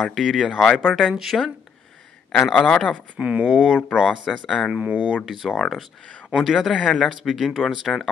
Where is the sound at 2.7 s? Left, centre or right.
Centre.